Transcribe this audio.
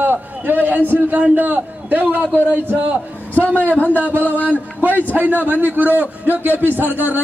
यो एनसेल काण्ड देउवाको रहेछ। समयभन्दा बलवान कोही छैन भन्ने कुरो यो केपी सरकारलाई।